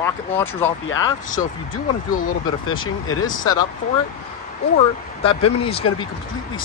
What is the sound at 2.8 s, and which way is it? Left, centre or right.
Speech, left.